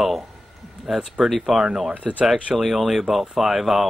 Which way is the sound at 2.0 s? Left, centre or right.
Right.